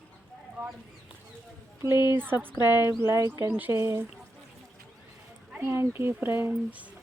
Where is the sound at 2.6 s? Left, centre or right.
Left.